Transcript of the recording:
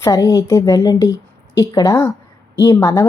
సరే అయితే వెళ్ళండి, ఇక్కడ ఈ మనవ.